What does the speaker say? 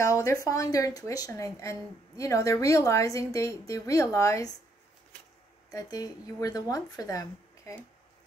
They're following their intuition, and you know, they're realizing, they realize that you were the one for them, okay?